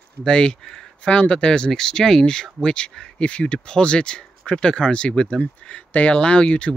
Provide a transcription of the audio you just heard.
They found that there's an exchange which, if you deposit cryptocurrency with them, they allow you to